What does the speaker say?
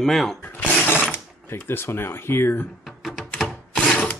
Mount. Take this one out here.